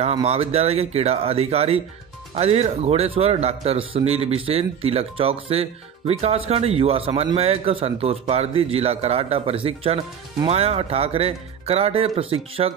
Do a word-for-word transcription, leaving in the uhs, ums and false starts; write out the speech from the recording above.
जहां महाविद्यालय के क्रीड़ा अधिकारी अधीर घोड़ेश्वर, डॉक्टर सुनील बिसेन, तिलक चौक से विकासखंड युवा समन्वयक संतोष पारदी, जिला कराटा प्रशिक्षण माया ठाकरे, कराटे प्रशिक्षक।